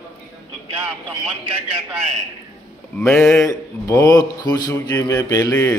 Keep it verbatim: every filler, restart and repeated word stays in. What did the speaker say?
तो क्या आपका मन क्या कहता है? मैं बहुत खुश हूँ कि मैं पहले।